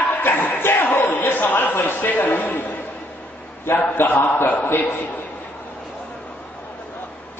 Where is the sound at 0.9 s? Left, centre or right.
Left.